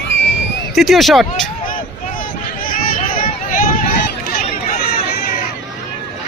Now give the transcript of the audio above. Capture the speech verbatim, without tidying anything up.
তৃতীয় শট।